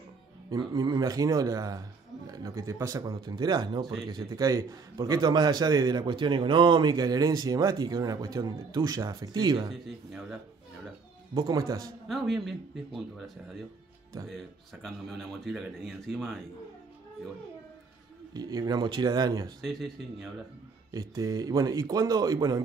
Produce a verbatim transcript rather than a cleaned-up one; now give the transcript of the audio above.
Me, me- me imagino la, la- lo que te pasa cuando te enterás, ¿no? Porque se Sí, sí. te cae. Porque esto más allá de, de la cuestión económica, de la herencia y demás, tiene que ver una cuestión tuya, afectiva. Sí, sí, sí, sí, ni hablar, ni hablar. ¿Vos cómo estás? No, bien, bien, diez puntos, gracias a Dios. Está. Eh, sacándome una mochila que tenía encima y, y bueno. Y, y una mochila de años. Sí, sí, sí, ni hablar. Este, y bueno, ¿y cuándo? Y bueno,